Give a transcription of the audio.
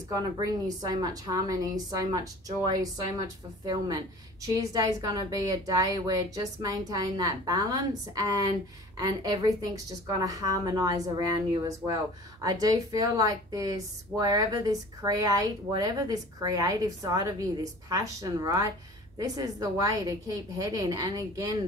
Going to bring you so much harmony, so much joy, so much fulfillment. Tuesday's going to be a day where just maintain that balance and everything's just going to harmonize around you as well. I do feel like this, wherever this create, whatever this creative side of you, this passion, right? This is the way to keep heading. And again,